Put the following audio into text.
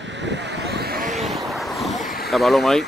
La paloma ahí.